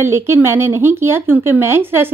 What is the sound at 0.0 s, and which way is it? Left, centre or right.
Speech, right.